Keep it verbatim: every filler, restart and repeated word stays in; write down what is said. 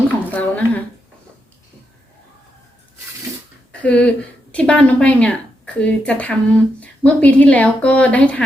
ของเรานะคะ คือที่บ้านน้องแป้งเนี่ยคือจะทำเมื่อปีที่แล้วก็ได้ท